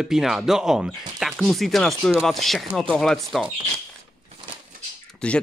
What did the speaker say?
Přepíná do on, tak musíte nastudovat všechno tohleto. Protože